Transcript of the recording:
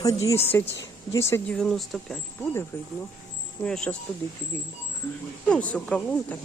По 10, 10,95 буде видно. Ну, я зараз туди підійду. Ну, все, кавун.